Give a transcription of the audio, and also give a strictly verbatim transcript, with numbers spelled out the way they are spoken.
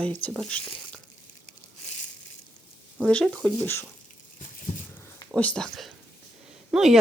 Бачите як. Лежить хоч би що. Ось так. Ну і я.